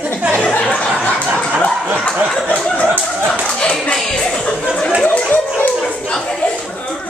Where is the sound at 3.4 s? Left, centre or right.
Centre.